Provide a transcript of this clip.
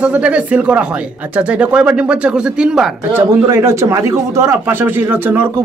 টাকায় সেল করা হয়। আচ্ছা আচ্ছা, এটা কয়বার ডিম বাচ্চা করছে? তিনবার। আচ্ছা বন্ধুরা, এটা হচ্ছে মাদি কবুতর, আর পাশাপাশি এটা হচ্ছে নর।